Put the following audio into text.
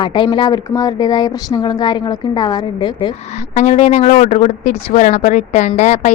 ആ ടൈമിൽ അവർക്കും അവരുടേതായ പ്രശ്നങ്ങളും കാര്യങ്ങളൊക്കെ ഉണ്ടാവാറുണ്ട്. അങ്ങനെ ഞങ്ങൾ ഓർഡർ കൊടുത്ത് തിരിച്ചു പോരാണ്. അപ്പോൾ റിട്ടേണിന്റെ പൈസ.